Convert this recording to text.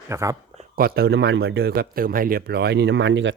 นะครับ ก็เติมน้ำมันเหมือนเดิมครับเติมให้เรียบร้อยนี่น้ำมันนี่ก็